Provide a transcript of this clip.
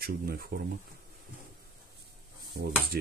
Чудной формы. Вот здесь.